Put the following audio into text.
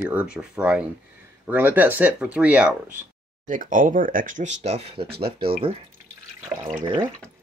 The herbs are frying. We're going to let that sit for 3 hours. Take all of our extra stuff that's left over, aloe vera.